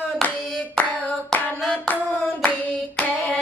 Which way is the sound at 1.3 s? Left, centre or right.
Left.